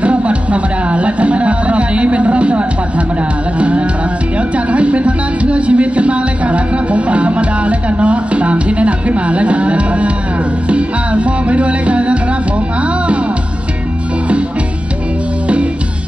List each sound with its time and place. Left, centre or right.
0.0 s music: right